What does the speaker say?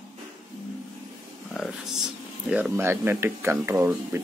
Here magnetic control.